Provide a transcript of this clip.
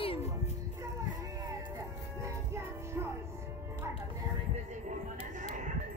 Go ahead, make your choice. I'm a very busy woman and I haven't.